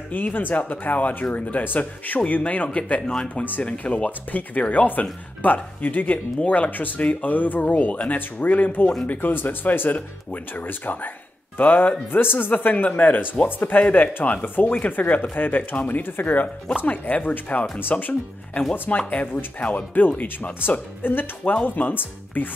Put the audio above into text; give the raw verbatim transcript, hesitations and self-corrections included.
Evens out the power during the day. So sure, you may not get that nine point seven kilowatts peak very often, but you do get more electricity overall, and that's really important because, let's face it, winter is coming. But this is the thing that matters. What's the payback time? Before we can figure out the payback time, we need to figure out what's my average power consumption and what's my average power bill each month. So in the twelve months before